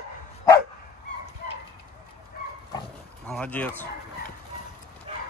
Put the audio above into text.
Молодец.